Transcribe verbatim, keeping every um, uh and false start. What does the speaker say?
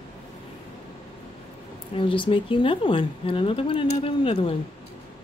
I'll just make you another one, and another one, another one, another one.